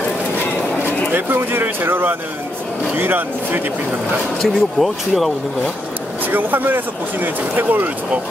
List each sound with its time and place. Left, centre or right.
1.1 s speech: right
4.4 s speech: centre
6.3 s speech: right